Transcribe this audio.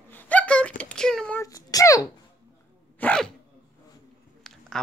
Kingdom Hearts 2!